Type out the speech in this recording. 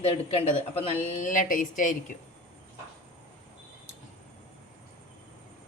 ഇതെടുക്കേണ്ടത്. അപ്പോൾ നല്ല ടേസ്റ്റായിരിക്കും.